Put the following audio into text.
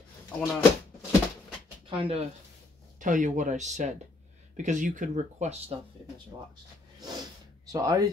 I want to kind of tell you what I said, because you could request stuff in this box. So I